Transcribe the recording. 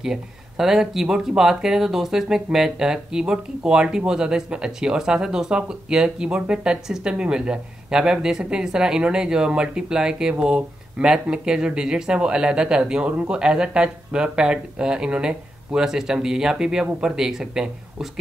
है। साथ अगर कीबोर्ड की बात करें तो दोस्तों इसमें कीबोर्ड की क्वालिटी बहुत ज़्यादा इसमें अच्छी है और साथ साथ दोस्तों आपको कीबोर्ड पे टच सिस्टम भी मिल रहा है। यहाँ पे आप देख सकते हैं जिस तरह इन्होंने जो मल्टीप्लाई के वो मैथ के जो डिजिट्स हैं वो अलहदा कर दिए और उनको as a touch pad इन्होंने पूरा सिस्टम दिया। यहाँ पे भी आप ऊपर देख सकते हैं। उसके।